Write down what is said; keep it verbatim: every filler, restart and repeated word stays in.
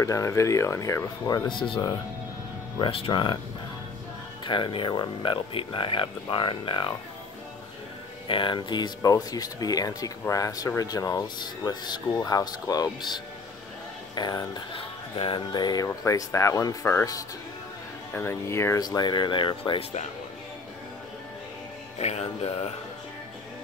Done a video in here before. This is a restaurant kind of near where Metal Pete and I have the barn now. And these both used to be antique brass originals with schoolhouse globes. And then they replaced that one first, and then years later they replaced that one. And uh,